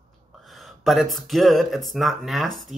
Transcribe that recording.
But it's good. It's not nasty.